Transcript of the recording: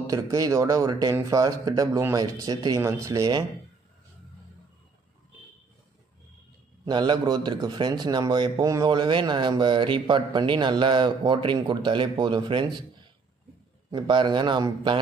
இருக்குது. இதோட ஒரு 10 ஃப்ளவர்ஸ் கிட்ட ப்ளூம் ஆயிடுச்சு 3 மந்த்ஸ்லேயே. நல்ல க்ரோத் இருக்குது ஃப்ரெண்ட்ஸ். நம்ம எப்பவும் போலவே நம்ம ரீபாட் பண்ணி நல்லா வாட்டரிங் கொடுத்தாலே போதும் ஃப்ரெண்ட்ஸ். இங்கே பாருங்கள், நான் பிளான்ட்.